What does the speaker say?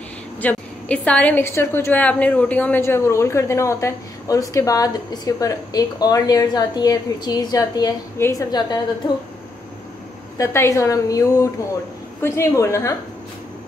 जब इस सारे मिक्सचर को जो है आपने रोटियों में जो है वो रोल कर देना होता है और उसके बाद इसके ऊपर एक और लेयर जाती है, फिर चीज़ जाती है, यही सब जाता है। तत्ता is on a mute mode, कुछ नहीं बोलना। हाँ।